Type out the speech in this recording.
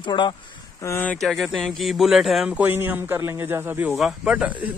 थोड़ा क्या कहते हैं कि बुलेट है, कोई नहीं हम कर लेंगे जैसा भी होगा। बट।